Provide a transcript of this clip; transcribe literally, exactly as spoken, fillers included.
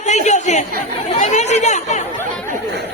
થઈ ગયો છે. એટલે બેસી જા.